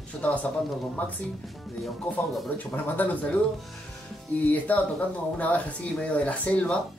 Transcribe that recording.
Yo estaba zapando con Maxi de Oncófago, que aprovecho para mandarle un saludo. Y estaba tocando una baja así medio de la selva.